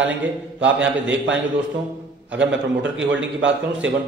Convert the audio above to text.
डालेंगे तो आप यहाँ पे देख पाएंगे दोस्तों, अगर मैं प्रमोटर की होल्डिंग की बात करूं 7.